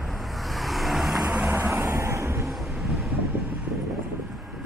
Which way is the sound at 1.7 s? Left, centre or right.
Right.